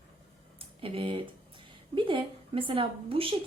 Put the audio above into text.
Evet. Bir de mesela bu şekilde.